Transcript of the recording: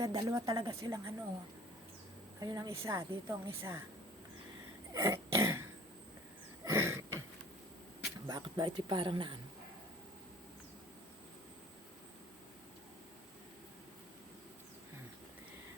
Dalawa talaga silang ano. Oh. Ayun ang isa, dito ang isa. Bakit ba ito parang na ano?